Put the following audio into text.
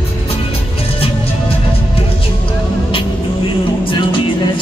No, you don't tell me that.